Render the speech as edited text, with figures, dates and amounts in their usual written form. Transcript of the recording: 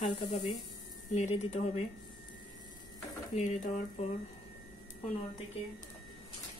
হালকাভাবে নেড়ে দিতে হবে। নেড়ে দেওয়ার পর 15 থেকে